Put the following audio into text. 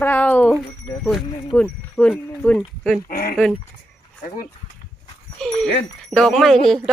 เรา พุ่นพุ่นพุ่นพุ่นพุ่นพุ่น ไปพุ่น เดิน ดอกไม้นี่